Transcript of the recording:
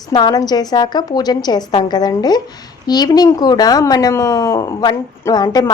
స్నానం చేశాక పూజను చేస్తాం కదండి. ఈవినింగ్ కూడా మనము అంటే.